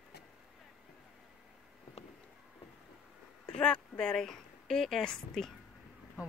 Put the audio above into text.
Rockberry AST.